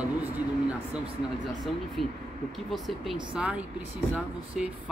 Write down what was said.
Luz de iluminação, sinalização, enfim, o que você pensar e precisar, você